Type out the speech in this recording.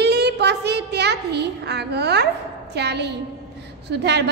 બિલ્લી પછી ત્યાંથી આગળ ચાલી. સુથાર.